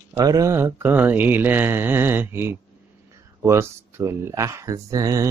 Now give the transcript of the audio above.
أراك إلهي وسط الأحزان.